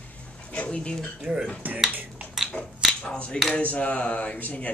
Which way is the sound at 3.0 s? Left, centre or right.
Left.